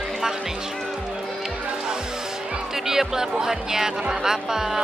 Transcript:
Mag niet. Itu dia pelabuhannya, kapal-kapal.